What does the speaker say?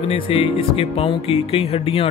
लगने से इसके पाँव की कई हड्डियां।